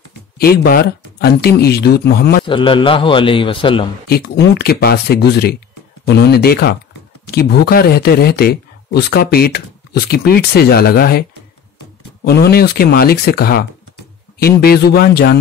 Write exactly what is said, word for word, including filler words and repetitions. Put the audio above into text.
एक बार अंतिम ईशदूत मोहम्मद सल्लल्लाहु अलैहि वसल्लम एक ऊंट के पास से गुजरे। उन्होंने देखा कि भूखा रहते रहते उसका पेट उसकी पीठ से जा लगा है। उन्होंने उसके मालिक से कहा, इन बेजुबान जानवरों।